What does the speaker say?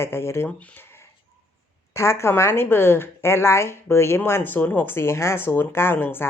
ก็อย่าลืม ทักเข้ามาในเบอร์ add ไลน์เบอร์เยมวน06450913